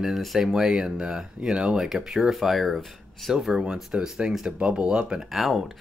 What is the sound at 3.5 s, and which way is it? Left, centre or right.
Speech, centre.